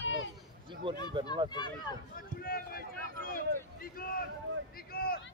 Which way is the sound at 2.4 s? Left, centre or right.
Left.